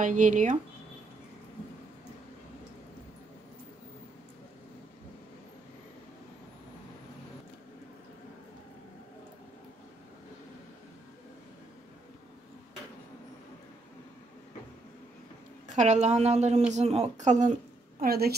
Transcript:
Geliyor. Karalahanalarımızın o kalın aradaki